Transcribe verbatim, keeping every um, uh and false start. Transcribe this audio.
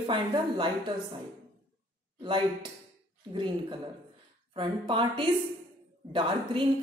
Find the lighter side, light green color. Front part is dark green.